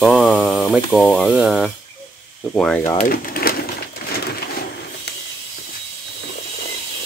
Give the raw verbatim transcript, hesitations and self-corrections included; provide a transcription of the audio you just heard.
Có mấy cô ở nước ngoài gửi.